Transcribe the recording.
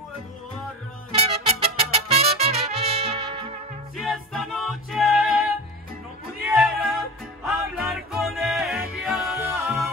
Si esta noche no pudiera hablar con ella.